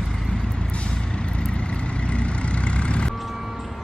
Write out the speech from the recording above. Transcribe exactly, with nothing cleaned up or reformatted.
(no speech)